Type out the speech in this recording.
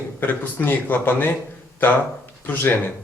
Перепускні клапани та пружини.